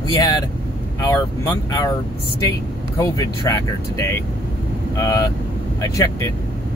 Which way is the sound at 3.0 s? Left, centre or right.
Centre.